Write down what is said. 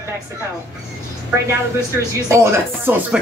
Mexico. Right now, the booster is using. Oh, that's so spectacular.